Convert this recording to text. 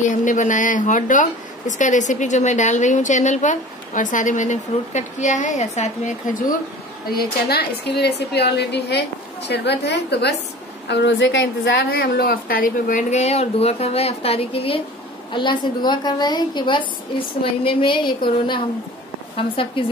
ये हमने बनाया है हॉट डॉग, इसका रेसिपी जो मैं डाल रही हूँ चैनल पर। और सारे मैंने फ्रूट कट किया है, या साथ में खजूर और ये चना, इसकी भी रेसिपी ऑलरेडी है, शरबत है। तो बस अब रोज़े का इंतज़ार है, हम लोग अफ्तारी पे बैठ गए हैं और दुआ कर रहे हैं अफ्तारी के लिए। अल्लाह से दुआ कर रहे हैं कि बस इस महीने में ये कोरोना हम सब की।